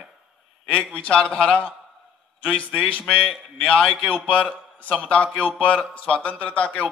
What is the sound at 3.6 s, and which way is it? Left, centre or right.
A man's voice, left.